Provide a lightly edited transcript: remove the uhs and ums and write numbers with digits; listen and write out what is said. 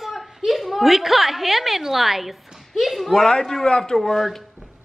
We caught him in lies. What I do after work.